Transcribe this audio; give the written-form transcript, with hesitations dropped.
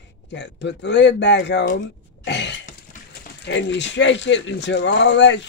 Got to put the lid back on, and you shake it until all that